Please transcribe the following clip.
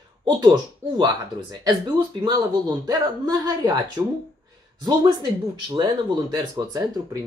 Отож, увага, друзі! СБУ спіймала волонтера на гарячому. Зловмисник був членом волонтерського центру при